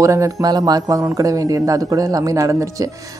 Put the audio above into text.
400க்கு மேலே மார்க் வாங்கணும்னு கூட வேண்டியிருந்தா அது கூட எல்லாமே நடந்துருச்சு.